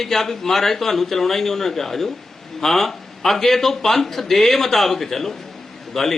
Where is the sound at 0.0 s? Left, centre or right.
Centre.